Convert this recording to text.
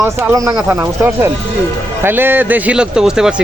হচ্ছে আলমডাঙ্গা থানা, বুঝতে পারছেন? তাহলে দেশি লোক তো বুঝতে পারছি।